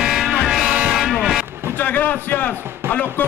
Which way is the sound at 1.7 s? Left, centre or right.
Left.